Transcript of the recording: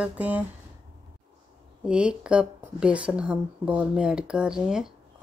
करते हैं। 1 कप बेसन हम बाउल में ऐड कर रहे हैं।